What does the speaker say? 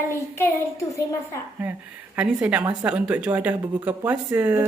Ikan hari tu saya masak. Ha. Hari ni saya nak masak untuk juadah berbuka puasa.